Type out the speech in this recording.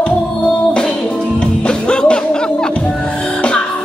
Video.